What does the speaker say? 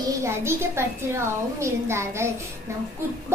அதிகப்படுத்துறவரும் இருந்தார்கள். நம்.